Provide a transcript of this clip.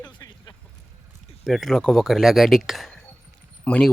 Petrol ಹಾಕೋಬೇಕ್ರಲ್ಲ ಗಾಡಿಗೆ ಮನಿಗೆ.